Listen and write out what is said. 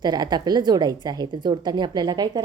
तर आता आपल्याला जोडायचं आहे. तर जोडताना आपल्याला काय करायचं?